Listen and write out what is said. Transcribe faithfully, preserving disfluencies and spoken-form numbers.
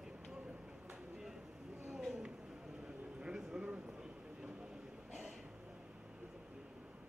రండి సురేంద్ర.